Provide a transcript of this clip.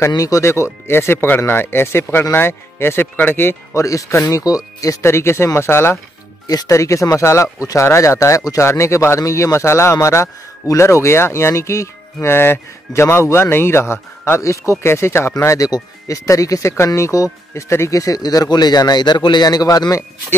कन्नी को देखो ऐसे पकड़ना है, ऐसे पकड़ना है, ऐसे पकड़ के और इस कन्नी को इस तरीके से मसाला, इस तरीके से मसाला उचारा जाता है। उचारने के बाद में ये मसाला हमारा उलर हो गया, यानी कि जमा हुआ नहीं रहा। अब इसको कैसे चापना है, देखो इस तरीके से कन्नी को इस तरीके से इधर को ले जाना है। इधर को ले जाने के बाद में।